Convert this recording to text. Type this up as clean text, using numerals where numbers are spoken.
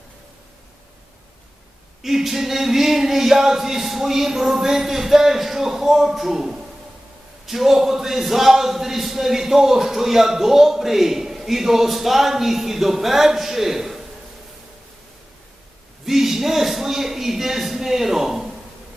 І чи не вільний я зі своїм робити те, що хочу? Чи око твоє заздрісне від того, що я добрий і до останніх, і до перших? Візьми своє і йди з миром.